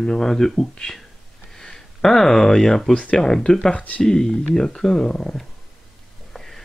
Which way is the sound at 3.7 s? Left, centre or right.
Left.